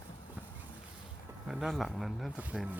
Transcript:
และด้านหลังนั้นน่าจะเป็น